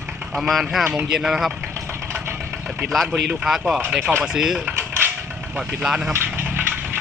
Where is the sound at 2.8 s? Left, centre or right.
Centre.